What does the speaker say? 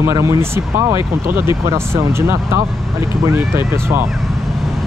Câmara Municipal aí com toda a decoração de Natal. Olha que bonito aí, pessoal.